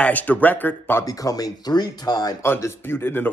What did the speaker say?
Smashed the record by becoming three-time undisputed in the